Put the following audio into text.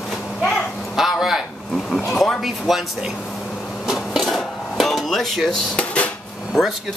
Yes. All right. Corned Beef Wednesday. Delicious brisket.